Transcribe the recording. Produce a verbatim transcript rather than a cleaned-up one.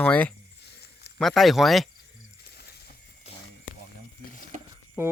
หอย มาไต้หอย หอยออกน้ำคืน